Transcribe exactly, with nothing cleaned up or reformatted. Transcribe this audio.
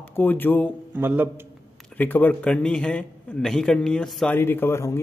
आपको जो मतलब रिकवर करनी है नहीं करनी है, सारी रिकवर होंगी।